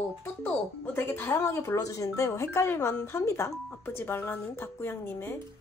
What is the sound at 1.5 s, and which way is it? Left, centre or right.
Speech, left.